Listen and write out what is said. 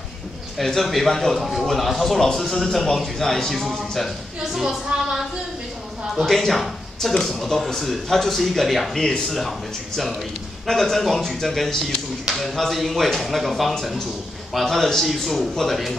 哎，这个别班就有同学问啊，他说老师这是增广矩阵还是系数矩阵？有什么差吗？这没什么差。我跟你讲，这个什么都不是，它就是一个两列四行的矩阵而已。那个增广矩阵跟系数矩阵，它是因为从那个方程组把它的系数或者连同。